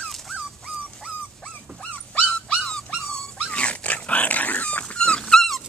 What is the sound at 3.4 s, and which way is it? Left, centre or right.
Dog, left.